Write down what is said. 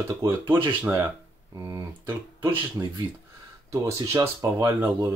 Такое точечный вид, то сейчас повально ловят.